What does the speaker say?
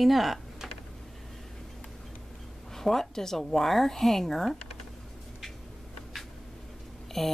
Up. What does a wire hanger